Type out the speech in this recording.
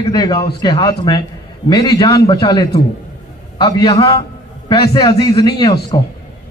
देगा उसके हाथ में, मेरी जान बचा ले तू। अब यहां पैसे अजीज नहीं है उसको।